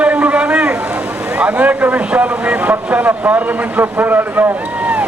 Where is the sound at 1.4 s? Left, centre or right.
Right.